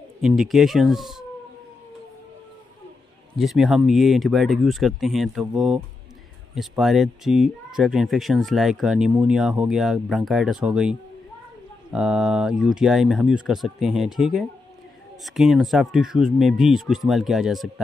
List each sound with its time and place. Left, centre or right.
0.2 s speech: centre
3.3 s speech: centre